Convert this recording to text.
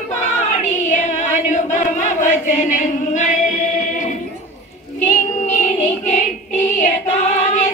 പാടിയ അനുപമ വചനങ്ങൾ, കിങ്ങിണി കെട്ടിയ കാവ്യ.